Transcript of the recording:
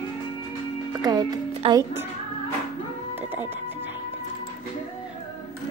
Okay, dit uit. Dit uit, dit uit.